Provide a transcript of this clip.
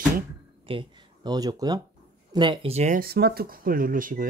이렇게 넣어줬고요. 네, 이제 스마트 쿡을 누르시고요.